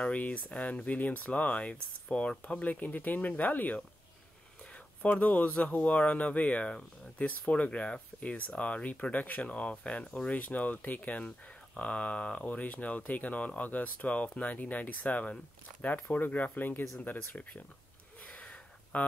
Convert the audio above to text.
Mary's and William's lives for public entertainment value. For those who are unaware, this photograph is a reproduction of an original taken on August 12, 1997. That photograph link is in the description.